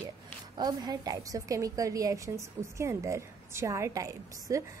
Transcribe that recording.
अब है types of chemical reactions. उसके अंदर चार टाइप्स।